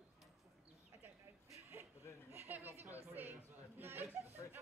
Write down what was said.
I don't know. But then we'll see. No.